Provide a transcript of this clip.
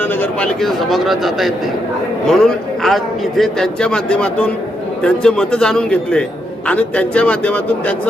नगरपालिकेच्या सभागृहात जाता येत नाही, म्हणून आज इथे त्यांच्या माध्यमातून त्यांचे मतं जाणून घेतले आणि त्यांच्या माध्यमातून त्यांचं.